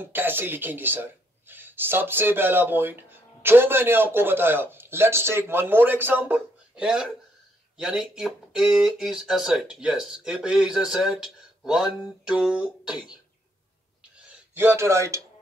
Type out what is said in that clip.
कैसे लिखेंगे sir? सबसे पहला point जो मैंने आपको बताया, let's take one more example here, यानी if A is a set, yes, if A is a set 1 2 3, you have to write.